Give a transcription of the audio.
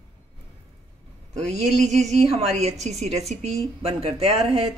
तो ये लीजिए जी, हमारी अच्छी सी रेसिपी बनकर तैयार है।